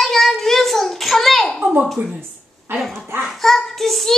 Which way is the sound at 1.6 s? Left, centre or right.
Right.